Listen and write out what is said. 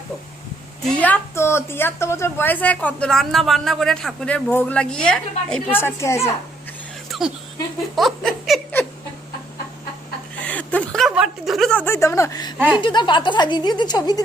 73 বছর বয়সে কত রান্না বান্না করে ঠাকুরের ভোগ লাগিয়ে এই প্রসাদ খেয়েছে। তোমাকে বাটি দূরে সাজাইতাম না, মিন্টুদা পাতা সাজিয়ে দিয়ে ছবি।